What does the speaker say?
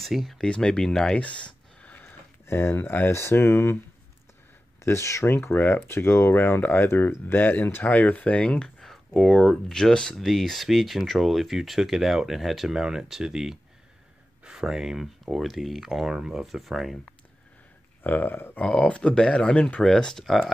See, these may be nice. And I assume this shrink wrap to go around either that entire thing or just the speed control if you took it out and had to mount it to the frame or the arm of the frame. Off the bat, I'm impressed.